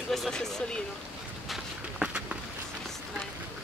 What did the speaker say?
Questo sassolino. Dai.